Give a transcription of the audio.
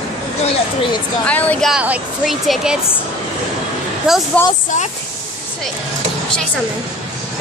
You only got 3, it's gone. I only got like 3 tickets. Those balls suck. Say something.